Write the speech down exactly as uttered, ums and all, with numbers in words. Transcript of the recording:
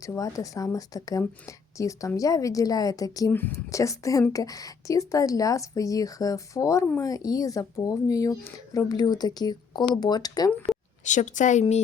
Працювати саме з таким тістом. Я відділяю такі частинки тіста для своїх форм і заповнюю, роблю такі колобочки, щоб цей мій